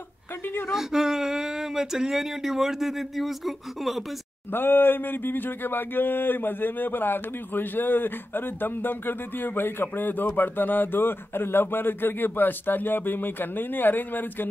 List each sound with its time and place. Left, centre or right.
0.7 s speech: centre
4.5 s speech: left